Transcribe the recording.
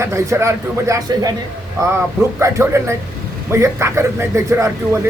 Dahisar RTOमध्ये असं ह्याने proof काय ठेवलेलं नाही, मग हे का करत नाही दहिसर RTOवाले?